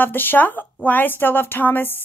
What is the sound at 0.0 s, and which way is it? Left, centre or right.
Speech, left.